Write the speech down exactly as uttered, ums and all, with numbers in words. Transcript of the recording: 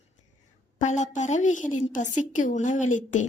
பல பறவைகளின் பசிக்கு உணவளித்தேன்.